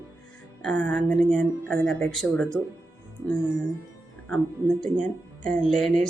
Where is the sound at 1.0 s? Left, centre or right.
Right.